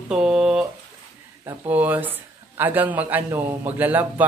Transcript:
Tapos agang maglalaba.